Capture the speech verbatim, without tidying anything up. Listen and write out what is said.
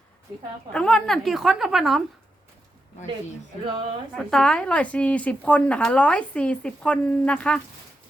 ทั้งหมดนั่นกี่คนกับป้าหนอม เด็กร้อย ตายร้อยสี่สิบคนนะคะร้อยสี่สิบคนนะคะ